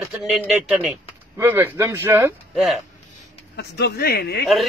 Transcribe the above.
Nni. Baba-k d amjahed? Ad tedduḍ dihin, yak?